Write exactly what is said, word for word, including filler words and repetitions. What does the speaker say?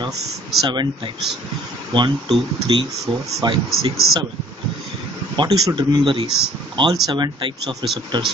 Of seven types: one, two, three, four, five, six, seven. What you should remember is all seven types of receptors.